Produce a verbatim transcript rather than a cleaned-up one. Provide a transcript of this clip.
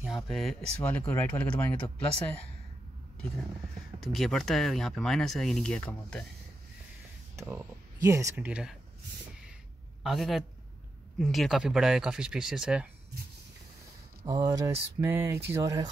यहाँ पे इस वाले को, राइट वाले को दबाएंगे तो प्लस है, ठीक है, तो गियर बढ़ता है। यहाँ पे माइनस है, यानी गियर कम होता है। तो ये है इसका इंटीरियर। आगे का इंटीरियर काफ़ी बड़ा है, काफ़ी स्पेशियस है। और इसमें एक चीज़ और है।